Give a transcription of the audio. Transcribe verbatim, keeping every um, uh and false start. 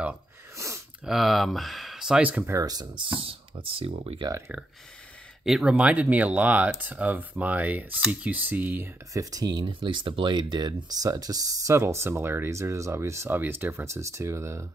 Out. Um, size comparisons. Let's see what we got here. It reminded me a lot of my C Q C fifteen, at least the blade did. So, just subtle similarities. There's obvious, obvious differences too. The